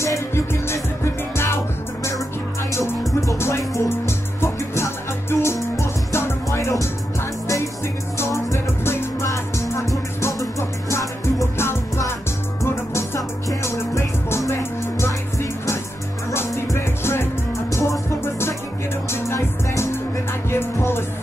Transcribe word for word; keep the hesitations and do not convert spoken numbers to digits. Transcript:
Dead and you can listen to me now. American Idol with a rifle. Fucking Paula Abdul while she's on a vital. On stage singing songs that are plagiarized. I turn this motherfucking crowd into a Columbine. Run up on top of can with a baseball bat. Ryan Seacrest and Rusty Van Trent. I pause for a second, get a midnight snack. Then I give Paula.